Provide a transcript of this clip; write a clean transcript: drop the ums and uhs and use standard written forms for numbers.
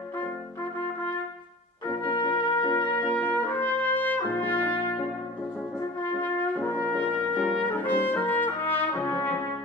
(no speech)